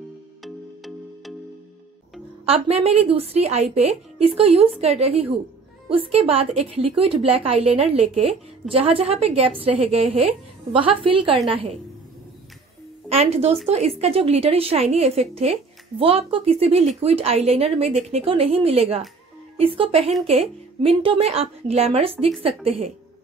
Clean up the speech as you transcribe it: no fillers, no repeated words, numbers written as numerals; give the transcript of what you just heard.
अब मैं मेरी दूसरी आई पे इसको यूज कर रही हूँ। उसके बाद एक liquid black eyeliner लेके जहाँ जहाँ पे गैप्स रह गए हैं वहाँ फिल करना है। एंड दोस्तों, इसका जो glittery shiny effect है वो आपको किसी भी लिक्विड आईलाइनर में देखने को नहीं मिलेगा। इसको पहन के मिनटों में आप ग्लैमरस दिख सकते हैं।